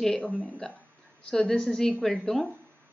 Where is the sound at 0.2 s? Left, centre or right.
Centre.